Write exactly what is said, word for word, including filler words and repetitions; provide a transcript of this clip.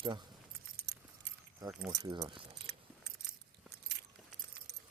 Tak musi zostać.